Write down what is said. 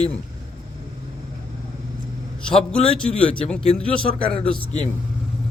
সবগুলোই চুরি হয়েছে এবং কেন্দ্রীয় সরকারেরও স্কিম।